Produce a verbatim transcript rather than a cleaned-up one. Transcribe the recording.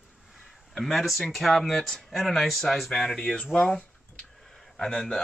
A medicine cabinet, and a nice size vanity as well. And then the